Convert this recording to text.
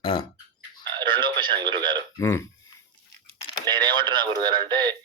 రెండో క్వశ్చన్ గురుగారు. నేనేమంటున్నా గురుగారు అంటే,